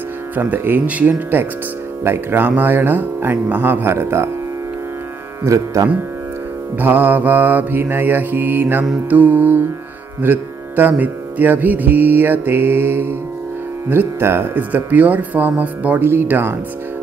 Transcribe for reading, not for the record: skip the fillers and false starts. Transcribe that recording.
From the ancient texts like Ramayana and Mahabharata. Nrittam bhavabhinayahinam tu nrittamityabhidhiyate. Nritta is the pure form of bodily dance.